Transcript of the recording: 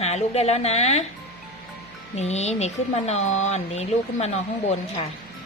หาลูกได้แล้วนะ หนีขึ้นมานอนหนีลูกขึ้นมานอนข้างบนค่ะ